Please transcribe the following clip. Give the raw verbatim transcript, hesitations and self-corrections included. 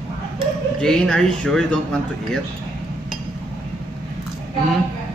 Jane, are you sure you don't want to eat? Hmm?